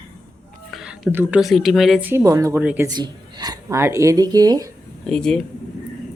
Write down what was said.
দুটো সিটি মেরেছি, বন্ধ করে রেখেছি। আর এদিকে এই যে।